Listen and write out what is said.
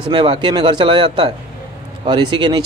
इसमें वाकई में घर चला जाता है। और इसी के नीचे।